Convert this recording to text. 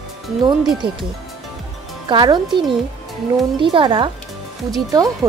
নন্দী থেকে, কারণ তিনি নন্দী দ্বারা পূজিত।